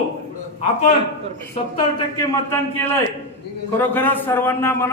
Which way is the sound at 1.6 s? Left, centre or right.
Left.